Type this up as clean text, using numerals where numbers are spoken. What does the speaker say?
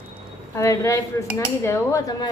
હવે dry fruits નાખી દે હો તમારે.